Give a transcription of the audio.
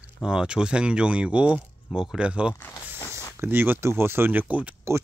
조생종이고 뭐 그래서 근데 이것도 벌써 이제 꽃.